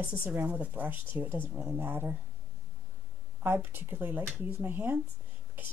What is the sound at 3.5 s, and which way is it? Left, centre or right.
A woman's voice, right.